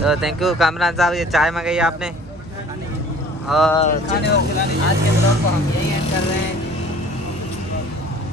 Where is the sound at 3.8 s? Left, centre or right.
Left.